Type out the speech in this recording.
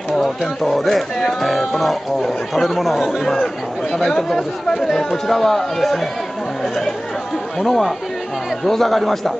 店頭で、この食べるものを今いただいているところです。こちらはですね、ものは餃子がありました。